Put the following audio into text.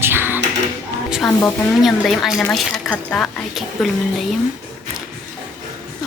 Şu an babamın yanındayım. Annem aşağı katta, erkek bölümündeyim.